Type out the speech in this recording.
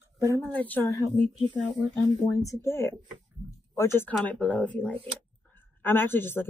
But I'm gonna let y'all help me pick out what I'm going to get. Or just comment below if you like it. I'm actually just looking.